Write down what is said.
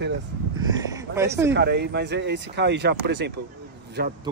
Mas é isso, cara. Mas esse carro aí já, por exemplo, já tô.